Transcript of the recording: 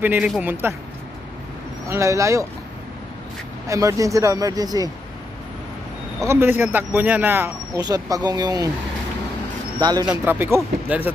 Piniling pumunta. Ang layo-layo. Emergency daw, emergency. O kang bilis ng takbo niya na uso at pagong yung daloy ng trapiko dahil sa